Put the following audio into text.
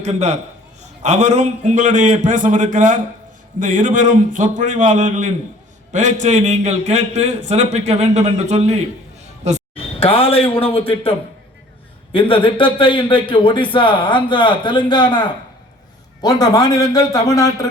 இருக்கின்றார். அவரும் உங்களிடையே பேசவிருக்கிறார். இந்த இருவரும் சொற்பொழிவாளர்களின் பேச்சை நீங்கள் கேட்டு சிறப்பிக்க வேண்டும் என்று சொல்லி, காலை உணவு திட்டம், இந்த திட்டத்தை இன்றைக்கு ஒடிசா, ஆந்திரா, தெலுங்கானா போன்ற மாநிலங்கள் தமிழ்நாட்டிற்கு.